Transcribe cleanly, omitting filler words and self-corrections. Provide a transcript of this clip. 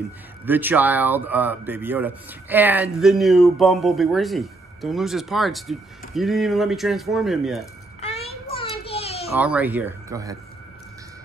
The child, Baby Yoda, and the new Bumblebee. Where is he? Don't lose his parts. Dude, you didn't even let me transform him yet. I want it. All right, here. Go ahead.